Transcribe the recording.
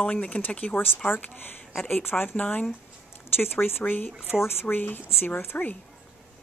Calling the Kentucky Horse Park at 859-233-4303.